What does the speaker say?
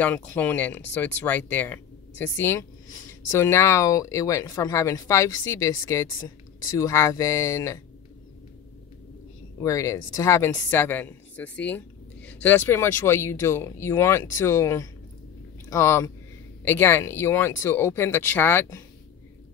Done cloning, so it's right there. So see, so now it went from having 5 Seabiscuits to having, where it is, to having 7. So see, so that's pretty much what you do. You want to, again, you want to open the chat.